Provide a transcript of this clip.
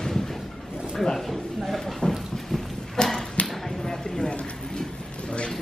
Nei, det var. Nei, det var.